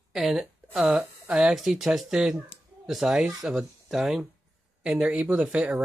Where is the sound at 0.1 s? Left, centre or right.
Centre.